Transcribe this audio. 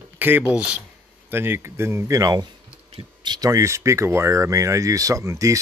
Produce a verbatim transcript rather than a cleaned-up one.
Cables, then you, then you know, just don't use speaker wire. I mean, I use something decent.